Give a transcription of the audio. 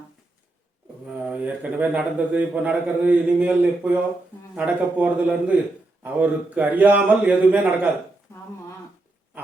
ஏற்கனவே நடந்தது, இப்போ நடக்கிறது, இனிமேல் எப்பயோ நடக்க போறதுல இருந்து அவருக்கு அறியாமல் எதுவுமே நடக்காது. ஆமா.